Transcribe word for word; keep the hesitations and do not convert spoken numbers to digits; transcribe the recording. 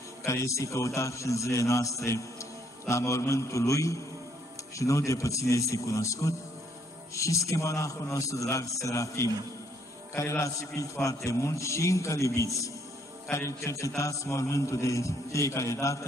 Care este căutat și în zilele noastre la mormântul lui și nu de puțin este cunoscut, și schimonahul nostru drag Serafim, care l-ați iubit foarte mult și încă îl iubiți, care îl cercetați mormântul de fiecare dată.